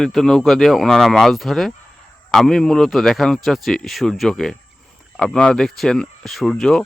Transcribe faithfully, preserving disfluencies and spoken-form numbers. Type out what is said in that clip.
নৌকা দিয়ে ওনারা মাছ ধরে। আমি মূলত দেখানো চাচ্ছি সূর্যকে। আপনারা দেখছেন সূর্য।